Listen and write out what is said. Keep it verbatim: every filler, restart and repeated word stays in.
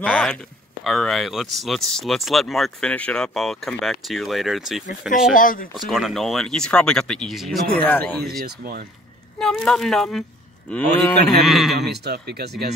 Bad. All right, let's let's let's let Mark finish it up. I'll come back to you later and see if you finish it. Let's go on to Nolan. He's probably got the easiest one. Yeah. The easiest one. Num num num. Oh, he couldn't have any gummy stuff because he got.